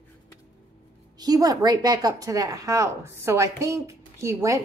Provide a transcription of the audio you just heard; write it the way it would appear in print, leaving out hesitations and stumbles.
He went right back up to that house. So I think he went